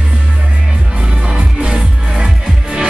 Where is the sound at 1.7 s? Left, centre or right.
Right.